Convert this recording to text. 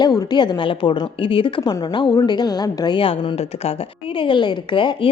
உருட்டி அது மேலே போடணும். இது எதுக்கு பண்ணுறோன்னா உருண்டைகள் நல்லா ட்ரை ஆகணுன்றதுக்காக. சீடைகளில் இருக்கிற